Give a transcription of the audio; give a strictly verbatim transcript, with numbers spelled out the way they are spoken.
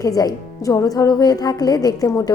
যাই। জড়োথড়ো হয়ে থাকলে দেখতে মোটেও।